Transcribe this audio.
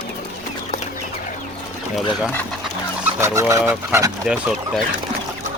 हे बघा, सर्व खाद्य सोडतायत.